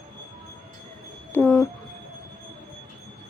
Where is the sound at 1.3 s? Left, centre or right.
Centre.